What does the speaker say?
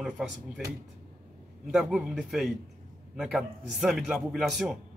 Lòt fason pou m fè hit. M t ap goumen pou m te fè hit nan kad Zanmi de la popilasyon.